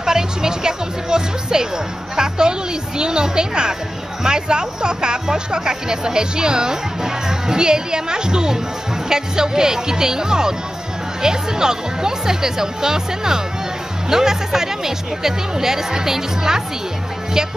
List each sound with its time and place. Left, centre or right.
0.0 s a woman's voice: right